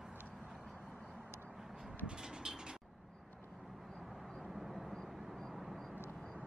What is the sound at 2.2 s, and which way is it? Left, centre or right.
Vehicle, centre.